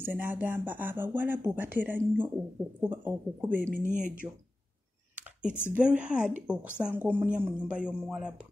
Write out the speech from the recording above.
N'agamba Abawalabu batera nnyo okukuba emini egyo. It's very hard okusanga omunya mu nnyumba y'Omuwalabu.